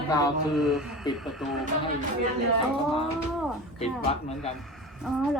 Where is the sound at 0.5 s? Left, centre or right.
Centre.